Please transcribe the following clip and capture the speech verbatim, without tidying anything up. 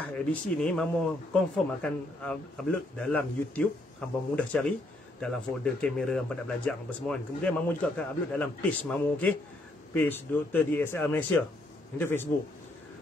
Edisi ni Mamo confirm akan upload dalam YouTube. Hampa mudah cari dalam folder kamera, hampa nak belajar apa semua kan. Kemudian Mamo juga akan upload dalam page Mamo, okey. Page Doktor D S L Malaysia. Itu Facebook.